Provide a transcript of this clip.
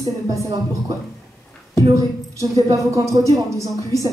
Et ne pas savoir pourquoi. Pleurer, je ne vais pas vous contredire en disant que oui, ça